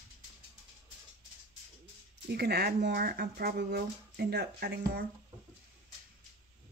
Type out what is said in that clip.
You can add more. I probably will end up adding more.